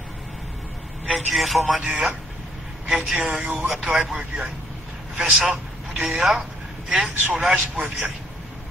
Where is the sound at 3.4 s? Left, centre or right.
Right.